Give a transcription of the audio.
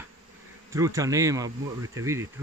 Truta nema, možete vidjeti.